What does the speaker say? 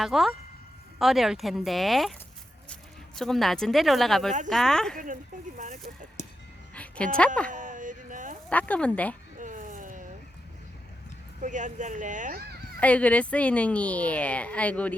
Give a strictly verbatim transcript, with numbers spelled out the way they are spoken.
하고 어려울 텐데 조금 낮은 데로 올라가 볼까? 그거는 흙이 많을 것 같아. 괜찮아. 아, 예린아. 닦으면 돼. 어. 거기 앉을래? 아이고 그랬어 이능이. 아이고 우리.